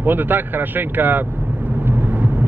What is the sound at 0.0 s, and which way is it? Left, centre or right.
Speech, right.